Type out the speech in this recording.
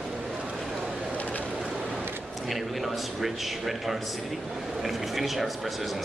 You're getting a really nice, rich red currant acidity, and if we could finish our espressos on the